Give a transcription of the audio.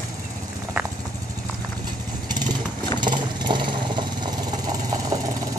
(no speech)